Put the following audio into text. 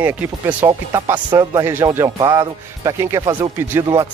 Aqui pro pessoal que está passando na região de Amparo, para quem quer fazer o pedido no WhatsApp.